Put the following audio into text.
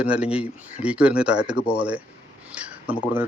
അല്ലെങ്കിൽ ലീക്ക് വരുന്നത് താഴത്തേക്ക് പോകാതെ നമുക്ക് ഇവിടെ.